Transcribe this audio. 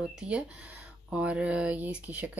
होती है और ये इसकी शक्ल।